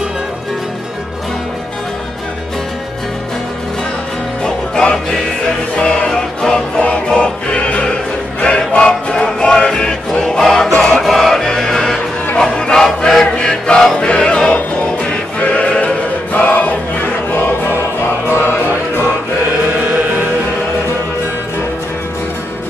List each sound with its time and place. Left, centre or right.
4.4 s music: centre
5.8 s music: left
7.2 s music: left
10.8 s choir: centre
11.1 s music: centre
12.4 s chant: centre
13.9 s music: centre
15.3 s choir: left
18.2 s music: left
19.9 s music: right